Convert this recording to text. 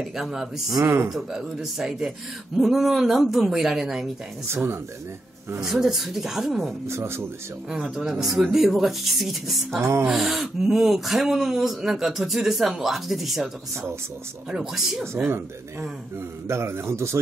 が眩しい、音がうるさいで、ものの何分もいられないみたいなさ。そうなんだよね。それだってそういう時あるもん。そりゃそうでしょ。うん、あとなんかすごい冷房が効きすぎててさ、もう買い物もなんか途中でさ、もうあっと出てきちゃうとかさ。そうそうそう。あれおかしいよね。そうなんだよね。うん。だからね、本当そう。